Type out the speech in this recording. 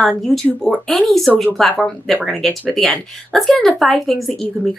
on YouTube or any social platform that we're going to get to at the end. Let's get into 5 things that you can be